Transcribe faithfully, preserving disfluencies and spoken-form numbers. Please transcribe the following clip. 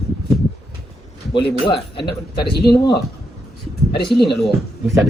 Boleh buat. Anda tak ada siling luar. Ada siling kat luar. Mesti ada.